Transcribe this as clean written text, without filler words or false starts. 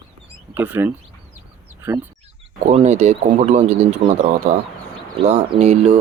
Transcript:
Okay friends, కోడిని అయితే కుంపటిలోంచి దించుకున్న తర్వాత ఇలా నీళ్ళు.